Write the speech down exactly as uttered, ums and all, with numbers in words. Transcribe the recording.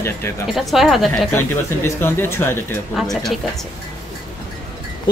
হাজার টাকা। এটা ছয় হাজার টাকা। Twenty percent discount দিয়ে ছয় হাজার টাকা পড়বে। আচ্ছা ঠিক আছে।